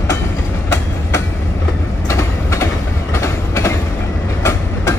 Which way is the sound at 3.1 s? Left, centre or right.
Left.